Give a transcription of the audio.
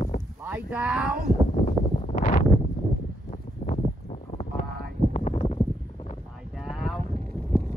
Lie down. Bye. Lie down.